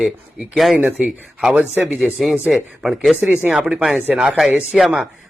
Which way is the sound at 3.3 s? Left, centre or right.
Right.